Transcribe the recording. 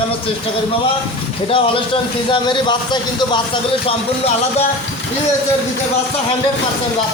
চেষ্টা করি মামা। এটা হলস্টাইন ফ্রিজিয়ানেরই বাচ্চা, কিন্তু বাচ্চাগুলো সম্পূর্ণ আলাদা। ইউএসের ভিতর বাচ্চা, 100% বাচ্চা।